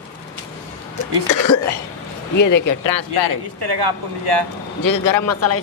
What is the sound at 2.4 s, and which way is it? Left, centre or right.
Speech, left.